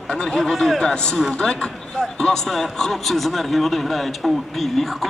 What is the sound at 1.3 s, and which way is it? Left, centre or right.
A man's voice, centre.